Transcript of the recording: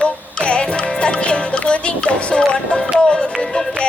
ตุ๊กแก ตักอิ่มก็คือจิ้งจก ส่วนตุ๊กโกก็คือตุ๊กแก